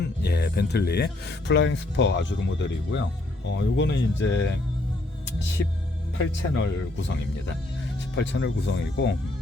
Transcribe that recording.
예, 벤틀리 플라잉 스퍼 아주르 모델이고요. 요거는 이제 18채널 구성입니다. 18채널 구성이고.